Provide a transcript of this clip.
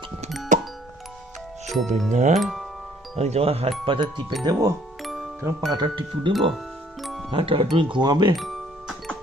শোবে না? আমি তোমার হাত পাটা টিপে দেবো, তোমার পাটা টিপে দেবো, হ্যাঁ, তাহলে তুমি ঘুমাবে।